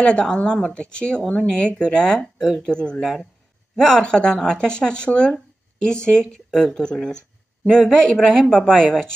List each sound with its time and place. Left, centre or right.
0.0 s speech: centre
2.7 s speech: centre
3.0 s speech: centre
3.7 s speech: centre